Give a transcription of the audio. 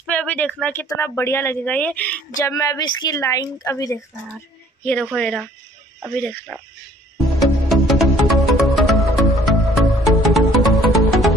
पे अभी देखना कितना बढ़िया लगेगा ये, जब मैं अभी इसकी लाइन अभी देखना यार, ये देखो ये रहा, अभी देखना।